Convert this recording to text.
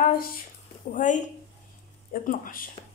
وهي 12.